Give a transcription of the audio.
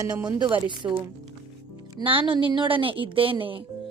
ಮುಂದುವರಿಸು. ನಾನು ನಿನ್ನೊಡನೆ ಇದ್ದೇನೆ.